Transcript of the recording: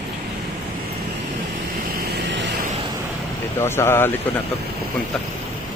Dito ako sa likod na to pupunta.